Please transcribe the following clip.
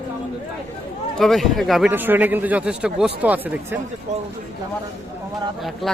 তবে গাভীটার শরীরে কিন্তু যথেষ্ট গোস্ত আছে দেখছেন। 1 লাখ।